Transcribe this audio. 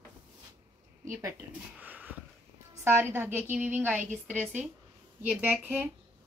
ये पैटर्न है, सारी धागे की वीविंग आएगी इस तरह से। ये बैक है।